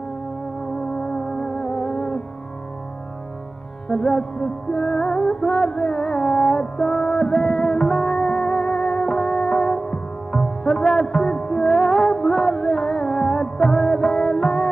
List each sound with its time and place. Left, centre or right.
0.7 s music: left
3.9 s music: left
11.7 s music: centre